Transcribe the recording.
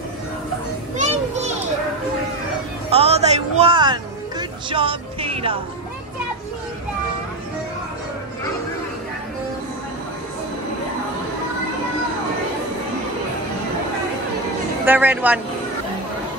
Wendy. Oh, they won. Good job, Peter. Good job, Peter. The red one.